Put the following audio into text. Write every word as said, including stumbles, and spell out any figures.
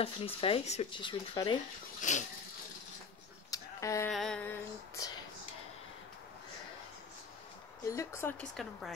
Stuff in his face, which is really funny. And it looks like it's gonna rain.